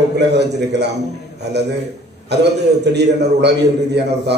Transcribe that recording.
போக்கில் கதைச்சிருக்கலாம், அல்லது அது வந்து திடீரென ஒரு உளவியல் ரீதியான ஒரு.